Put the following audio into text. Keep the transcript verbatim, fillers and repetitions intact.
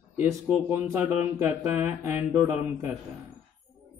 इसको कौन सा डर्म कहते हैं? एंडोडर्म कहते हैं।